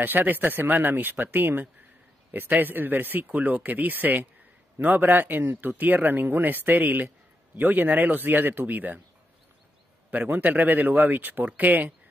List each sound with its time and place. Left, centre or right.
0.0 s speech: right
10.1 s speech: right